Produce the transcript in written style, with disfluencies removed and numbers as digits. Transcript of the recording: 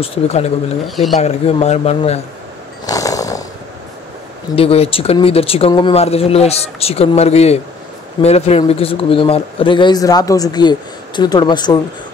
कुछ तो भी खाने को मिलेगा। अरे भाग रहा क्यों, मार मारना यार। देखो ये चिकन भी इधर, चिकन को भी मार दे। चलो गाइस चिकन मर गई है, मेरे फ्रेंड भी किसी को भी तो मार। अरे गाइस रात हो चुकी है, चलो थोड़ा बहुत स्टोर।